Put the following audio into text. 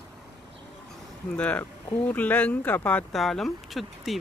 இந்த கூரில் எங்கே பார்த்தாலும் சுற்றி.